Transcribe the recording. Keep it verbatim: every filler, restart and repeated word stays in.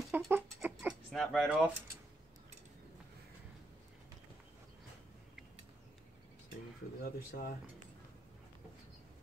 Snap right off. Same for the other side.